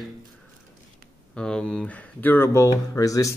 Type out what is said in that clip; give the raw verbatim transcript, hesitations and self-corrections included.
Um, durable, resistant.